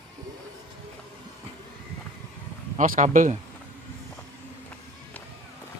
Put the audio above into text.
Awas kabel.